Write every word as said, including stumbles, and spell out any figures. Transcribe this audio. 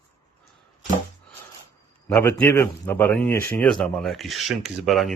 Nawet nie wiem, na baraninie się nie znam, ale jakieś szynki z baraniny.